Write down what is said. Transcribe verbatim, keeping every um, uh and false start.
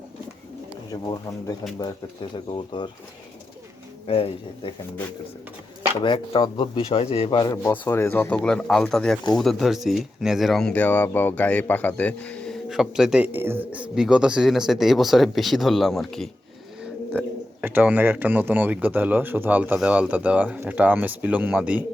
এই যে বোরহান দেখেন বের করতেছে কবুতর, এই যে দেখেন বের করছে। তবে একটা অদ্ভুত বিষয় যে এবার বছরে যতগুলো আলতা দেওয়া কবুতর ধরছি, নেজে রং দেওয়া বা গায়ে পাখাতে, সবচাইতে বিগত সিজনের চাইতে এই বছরে বেশি ধরলাম আর কি। এটা অনেক একটা নতুন অভিজ্ঞতা হলো, শুধু আলতা দেওয়া আলতা দেওয়া। একটা আমেজ পিলং মাদি।